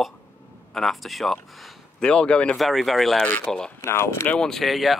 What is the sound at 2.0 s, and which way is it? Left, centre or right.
Speech, centre.